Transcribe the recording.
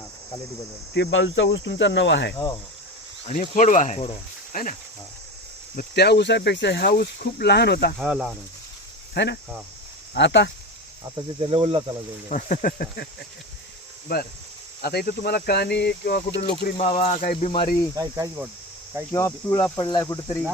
Quality बदल. ते बाजूचा ऊस तुमचा नवा आहे हो. आणि हे खोडवा आहे. थोडं. है ना? हा. मग त्या ऊसापेक्षा ह्या ऊस खूप लहान होता. हा, लहान होता. है ना? हा. आता? आता त्याच्या लेवलला चाला जवळजवळ. बर, आता इथं तुम्हाला कानी किंवा कुठे लोकरी मावा, काही बिमारी काहीच वाट काही किंवा पिवळा पडलाय कुठेतरी?